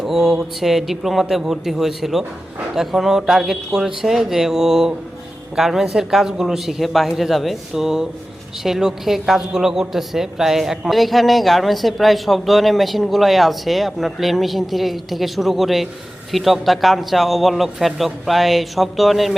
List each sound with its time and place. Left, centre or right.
0.0 s a woman's voice: centre